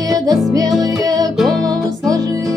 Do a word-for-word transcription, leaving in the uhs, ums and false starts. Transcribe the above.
Да смелые, голову сложи.